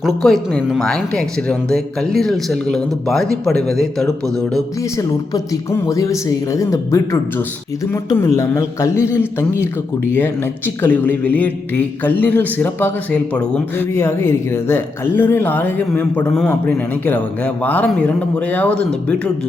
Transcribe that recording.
குளுக்கோயிட் என்னும் anti accident வந்து கல்லீரல் செல்களை வந்து பாதிப்படைவதை தடுப்பதோடு புதிய செல் உற்பத்திக்கும் உதவி செய்கிறது இந்த பீட்ரூட் ஜூஸ். இது மட்டும் இல்லாமல் கல்லீரல் தங்கி இருக்கக்கூடிய நச்சு கழிவுகளை வெளியேற்றி கல்லீரல் சிறப்பாக செயல்படவும் உதவியாக இருக்கிறது. கல்லீரல் ஆரோக்கியம் மேம்படணும் அப்படின்னு நினைக்கிறவங்க வாரம் 2 முறையாவது இந்த பீட்ரூட்.